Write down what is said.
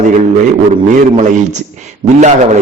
ஒரு மேருமலையை வில்லாக.